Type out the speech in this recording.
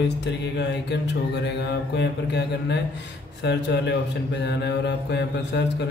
इस तरीके का आइकन शो करेगा। आपको यहाँ पर क्या करना है, सर्च वाले ऑप्शन पर जाना है और आपको यहाँ पर सर्च कर।